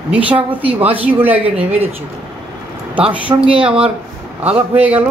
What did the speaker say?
নিশাপতি মাঝি বলে একজন এমএলএ ছিল, তার সঙ্গে আমার আলাপ হয়ে গেল।